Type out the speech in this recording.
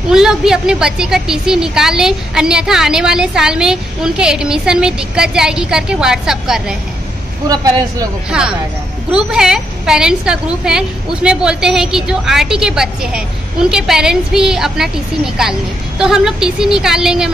उन लोग भी अपने बच्चे का टीसी निकाल लें, अन्यथा आने वाले साल में उनके एडमिशन में दिक्कत जाएगी करके व्हाट्सअप कर रहे हैं। पूरा पेरेंट्स लोगों को हाँ, बताया जा रहा है। ग्रुप है, पेरेंट्स का ग्रुप है, उसमें बोलते हैं कि जो आरटी के बच्चे हैं उनके पेरेंट्स भी अपना टीसी निकाल लें, तो हम लोग टीसी निकाल लेंगे।